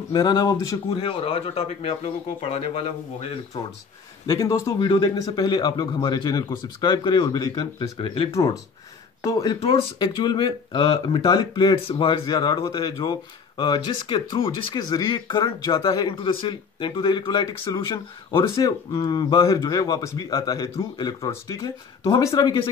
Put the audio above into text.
मेरा नाम अब्दुल शकूर है और आज जो टॉपिक मैं आप लोगों को पढ़ाने वाला हूँ वो है इलेक्ट्रोड्स। लेकिन दोस्तों वीडियो देखने से पहले आप लोग हमारे चैनल को सब्सक्राइब करें और bell icon press करें। इलेक्ट्रोड्स तो इलेक्ट्रोड्स एक्चुअल में metallic plates, wires या रॉड होते हैं जो जिसके थ्रू, जिसके जरिए करंट जाता है into the cell, into the electrolytic solution और इससे बाहर जो है वापस भी आता है थ्रू इलेक्ट्रोड्स। ठीक है, तो हम इस तरह भी कह सकते।